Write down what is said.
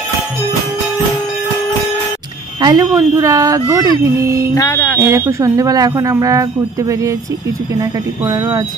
Hello বন্ধুরা, good evening. এই দেখো সন্ধেবেলা এখন আমরা ঘুরতে বেরিয়েছি, কিছু কেনাকাটি করারও আছে।